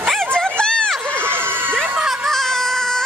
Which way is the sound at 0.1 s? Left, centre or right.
Centre.